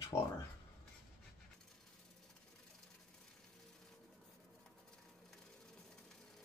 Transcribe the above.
Water.